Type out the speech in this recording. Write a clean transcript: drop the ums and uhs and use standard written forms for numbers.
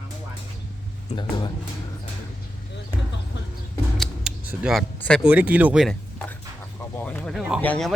เดี๋ยวดูก่อน สุดยอด ใส่ปุ๋ยได้กี่ลูกพี่เนี่ย เขาบอกยังไม่ได้บอก ยังไม่